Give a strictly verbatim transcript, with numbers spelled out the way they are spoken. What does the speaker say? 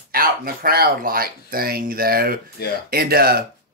out in the crowd like thing though. Yeah. And uh.